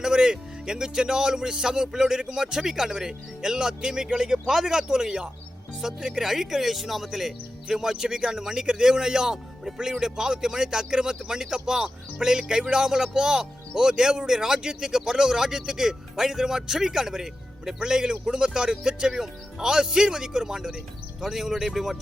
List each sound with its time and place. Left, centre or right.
0.0 s speech: centre